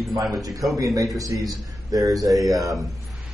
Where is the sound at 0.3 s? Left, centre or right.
Right.